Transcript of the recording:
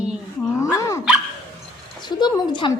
শুধু মুখ ঝামটা।